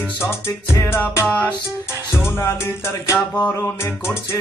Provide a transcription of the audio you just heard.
শতেক ছেঁড়া বাস, সোনালি তার গা বরণে করছে।